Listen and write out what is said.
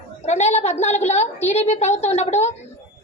2014లో TDP ప్రభుత్వం ఉన్నప్పుడు.